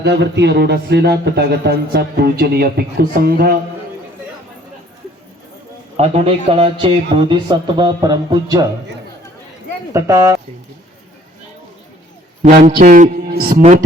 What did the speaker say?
मार्गावरती रूढ असलेला तथागतांचा पूजनीय भिक्खू संघ, आधुनिक काळाचे बोधिसत्व परमपूज्य तथा यांची स्मृती.